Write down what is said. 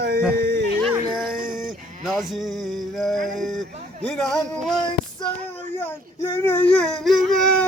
Nazile, İnan. Yüreğimi.